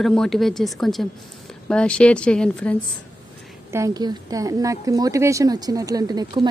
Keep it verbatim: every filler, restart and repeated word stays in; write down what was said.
Motivate చేసి కొంచెం share చేయండి friends. Thank you. నాకు మోటివేషన్ వచ్చినట్లు ఉంటుంది ఎక్కువ.